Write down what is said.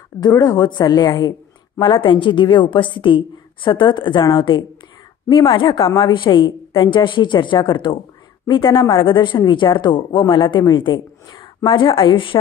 दृढ होत चालले आहे. मला त्यांची दिव्य उपस्थिती सतत जाणवते. मी माझ्या कामाविषयी त्यांच्याशी चर्चा करतो. मी त्यांना मार्गदर्शन विचारतो व मला ते मिळते. माझ्या आयुष्यात.